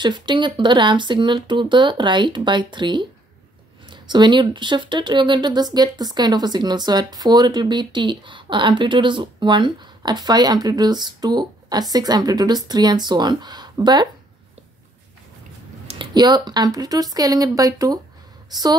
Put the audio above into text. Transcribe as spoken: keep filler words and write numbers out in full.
Shifting the ramp signal to the right by three. So when you shift it, you're going to this get this kind of a signal. So at four it will be T, uh, amplitude is one, at five amplitude is two, at six amplitude is three, and so on. But your amplitude scaling it by two. So